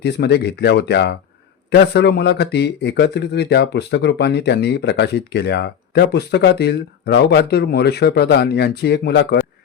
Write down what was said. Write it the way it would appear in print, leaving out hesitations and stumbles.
मध्ये घेतल्या होत्या. त्या सर्व मुलाखती एकत्रितरित्या पुस्तकरूपाने त्यांनी प्रकाशित केल्या. त्या पुस्तकातील रावबहादूर मोरेश्वर प्रधान यांची एक मुलाखत.